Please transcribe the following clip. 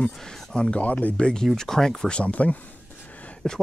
Ungodly big, huge crank for something. It's what